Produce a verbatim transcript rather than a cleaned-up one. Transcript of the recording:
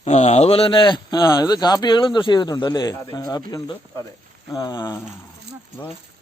ആ, അതുപോലെ തന്നെ ആ ഇത് കാപ്പികളും കൃഷി ചെയ്തിട്ടുണ്ട് അല്ലേ? ആ, കാപ്പിയുണ്ട്. അതെ. ആ. അപ്പൊ.